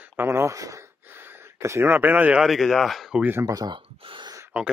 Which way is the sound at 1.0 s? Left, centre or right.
Right.